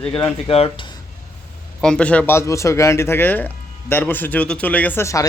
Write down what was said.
যে guarantee card, compressor 5 বছর guarantee থাকে, 1.5 বছর যেহেতু চলে গেছে, সাড়ে।